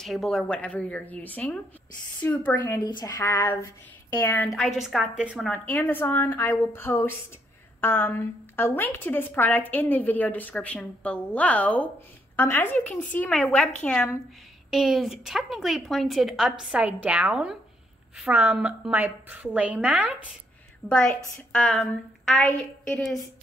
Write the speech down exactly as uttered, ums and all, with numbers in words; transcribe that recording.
Table or whatever you're using. Super handy to have. And I just got this one on Amazon. I will post um, a link to this product in the video description below. Um, as you can see, my webcam is technically pointed upside down from my playmat, but um, I it is